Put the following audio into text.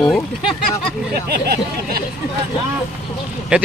Ito.